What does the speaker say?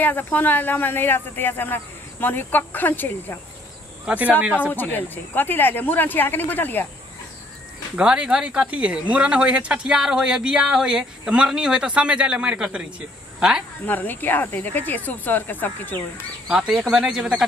से phone oil हमरा नैहरा से, तहिया से हमरा मन होइए कखन चलि जाउ। कथी ला नैहरा से फोन पहुँच गेल छै? कथी ला एलै? मूड़न छै, अहाँके नहि बुझल यऽ? घड़ी घड़ी कथी है? मूड़न होइ है, छठियार होइ है, बियाह होइ है, तऽ मरनी होइ तऽ समय जाय ले मारि करते रहै छियै। आँय, मरनी किया होतै? देखै छियै शुभ सर के सब किछु होइ। हाँ तऽ एक बेर नहि जेबै तऽ।